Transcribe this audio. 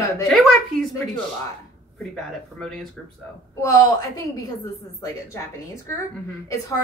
JYP's pretty a lot. Pretty bad at promoting his groups though. Well, I think because this is like a Japanese group, it's hard.